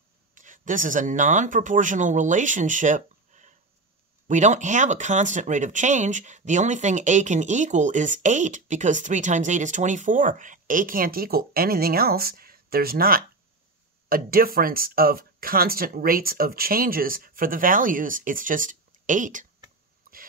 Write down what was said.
This is a non-proportional relationship. We don't have a constant rate of change. The only thing A can equal is 8 because 3 times 8 is 24. A can't equal anything else. There's not a difference of constant rates of changes for the values. It's just 8.